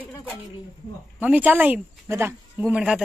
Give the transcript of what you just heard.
Mummy चल आई बता घूमण खातर।